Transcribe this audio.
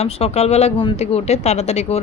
সকালবেলা ঘুম থেকে উঠে তাড়াতাড়ি করে।